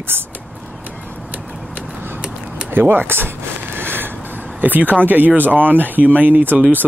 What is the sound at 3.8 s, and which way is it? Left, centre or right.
Vehicle, right.